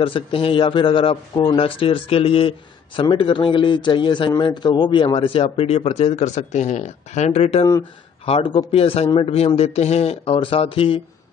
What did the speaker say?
कर सकते हैं, या फिर अगर आपको नेक्स्ट ईयर्स के लिए सबमिट करने के लिए चाहिए असाइनमेंट तो वो भी हमारे से आप PDF purchase कर सकते हैं। Hand written hard copy assignment भी हम देते हैं और साथ ही।